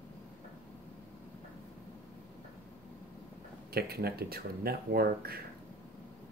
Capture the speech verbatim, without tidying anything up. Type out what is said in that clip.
Get connected to a network.